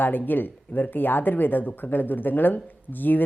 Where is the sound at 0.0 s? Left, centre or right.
Left.